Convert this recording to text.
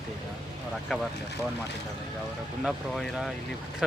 ಈಗ ಅವ್ರ ಅಕ್ಕ ಬರಲಿ, ಫೋನ್ ಮಾಡ್ತಿದ್ದಾಳೆ. ಈಗ ಅವರ ಕುಂದಾಪುರ ಹೋಯಿರ ಇಲ್ಲಿ.